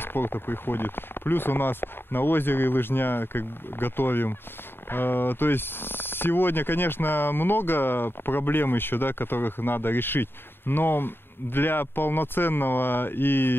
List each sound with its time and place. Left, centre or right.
0.0 s speech: left